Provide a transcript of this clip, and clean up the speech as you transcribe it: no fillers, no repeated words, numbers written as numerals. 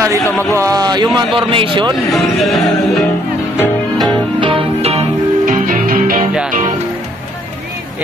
Dito mag human formation. Yan.